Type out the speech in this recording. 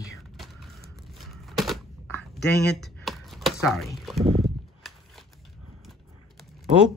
Dang it. Sorry. Oh.